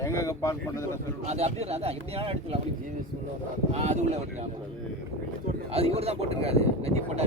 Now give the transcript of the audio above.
எங்கெங்க பார்க் பண்ணுறதுன்னு சொல்லு. அது அப்படியே அதான் எப்படி வேணாலும் எடுத்துக்கலாம். அது உள்ள வருது. ஆமாம், அது இவர் தான் போட்டிருக்காரு. நஜீப் போட்டார்.